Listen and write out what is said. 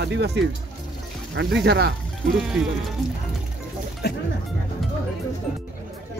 आदिवासी कंड्री झरा कुड़ुख ती।